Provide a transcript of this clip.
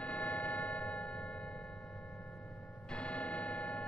(no speech)